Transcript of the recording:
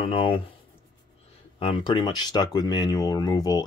Don't know. I'm pretty much stuck with manual removal.